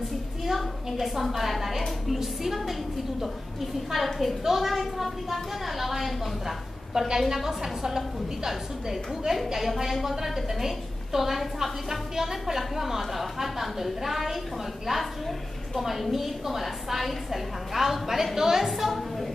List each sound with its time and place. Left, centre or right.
0.5 s a woman's voice: centre
3.9 s a woman's voice: centre
9.3 s a woman's voice: centre
18.7 s a woman's voice: centre